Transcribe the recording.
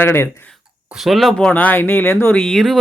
கிடையாது. சொல்ல போனால் இன்னையிலேருந்து ஒரு 20